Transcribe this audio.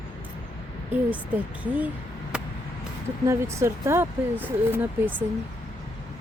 І ось такі. Тут навіть сорта написані.